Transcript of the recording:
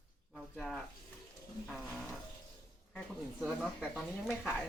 เราจะ ให้คนอื่น search เนาะแต่ตอนนี้ยังไม่ขาย